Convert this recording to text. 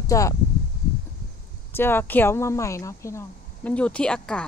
จะเขียวมาใหม่เนาะพี่น้อง มันอยู่ที่อากาศ